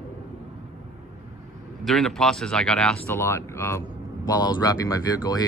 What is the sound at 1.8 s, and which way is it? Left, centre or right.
Speech, centre.